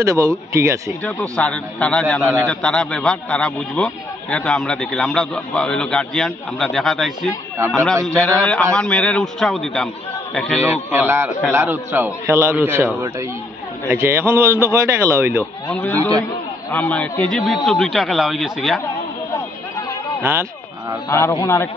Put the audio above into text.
দেবো, ঠিক আছে। এটা তো স্যার তারা জানেন, এটা তারা ব্যবহার, তারা বুঝবো। এটা তো আমরা দেখিলাম, আমরা হইলো গার্জিয়ান, আমরা দেখাত আইছি। আমরা আমার মেয়ের উৎসাহ দিতাম, খেলোক। খেলার উৎসাহ। খেলার উৎসাহ। ওটাই। আচ্ছা, এখন পর্যন্ত কয়টা খেলা হইলো? এখন পর্যন্ত কেজি বির তো দুইটা খেলা হয়ে গেছে গিয়া। আর? আর এখন আরেক।